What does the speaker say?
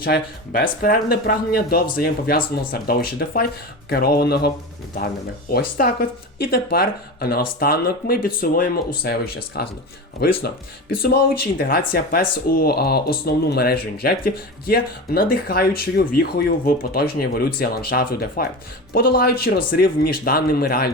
Безперервне прагнення до взаємопов'язаного середовища DeFi, керованого даними. Ось так от. І тепер наостанок ми підсумуємо усе вище сказано. Висновок. Підсумовуючи, інтеграція PES у основну мережу Injective є надихаючою віхою в поточній еволюції ландшафту DeFi, подолаючи розрив між даними реального.